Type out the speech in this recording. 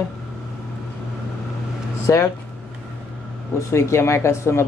Certo? Possui aqui a marcação na